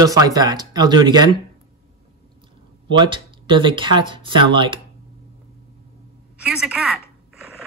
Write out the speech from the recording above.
Just like that. I'll do it again. What does a cat sound like? Here's a cat.